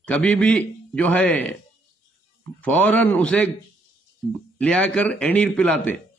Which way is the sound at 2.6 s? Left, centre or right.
Centre.